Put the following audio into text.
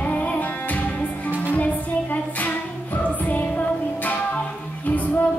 Let's take our time to save what we own, use what